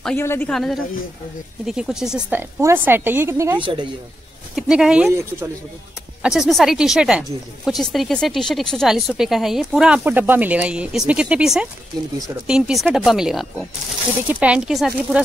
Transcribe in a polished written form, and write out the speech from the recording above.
और ये वाला दिखाना जरा। ये देखिए कुछ इस पूरा सेट है। ये कितने का है? टी शर्ट है ये। कितने का है ये? 140 रुपये। अच्छा, इसमें सारी टी शर्ट है। जी। कुछ इस तरीके से टी शर्ट 140 रुपए का है। ये पूरा आपको डब्बा मिलेगा। ये इसमें कितने पीस है? 3 पीस का डब्बा। 3 पीस का डब्बा मिलेगा आपको। ये देखिए पैंट के साथ ये पूरा।